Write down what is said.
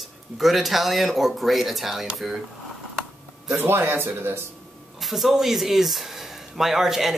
Good Italian or great Italian food? There's one answer to this. Fazoli's is my arch enemy.